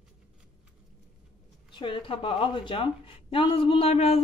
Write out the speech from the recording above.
Şöyle tabağa alacağım. Yalnız bunlar biraz